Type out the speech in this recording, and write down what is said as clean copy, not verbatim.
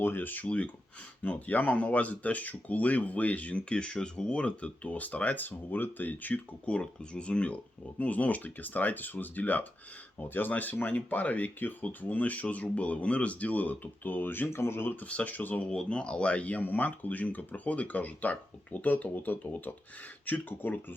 З чоловіком. Ну, от, я мав на увазі те, що коли ви, жінки, щось говорите, то старайтеся говорити чітко, коротко, зрозуміло. От, ну, знову ж таки, старайтесь розділяти. От, я знаю сімейні пари, в яких от вони що зробили? Вони розділили. Тобто жінка може говорити все, що завгодно, але є момент, коли жінка приходить і каже: так, от, вот это, вот это, вот это. Чітко, коротко.